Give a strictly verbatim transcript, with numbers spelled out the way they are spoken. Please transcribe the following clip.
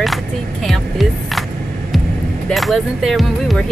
University campus. That wasn't there when we were here.